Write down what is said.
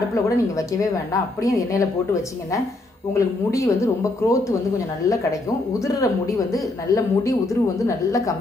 அடுப்பில் கூட நீங்கள் வைக்கவே வேண்டாம். அப்படியே எண்ணெயில் போட்டு வச்சிங்கன்னா உங்களுக்கு முடி வந்து ரொம்ப க்ரோத்து வந்து கொஞ்சம் நல்லா கிடைக்கும். உதிர்ற முடி வந்து நல்ல முடி உதிர்வு வந்து நல்லா கம்மி.